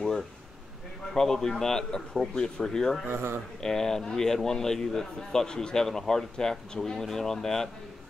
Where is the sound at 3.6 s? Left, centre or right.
Centre.